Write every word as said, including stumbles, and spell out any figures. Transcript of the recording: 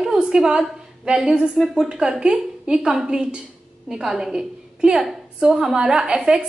उसके बाद वैल्यूज इसमें पुट करके ये कंप्लीट निकालेंगे। क्लियर? सो हमारा एफ एक्स।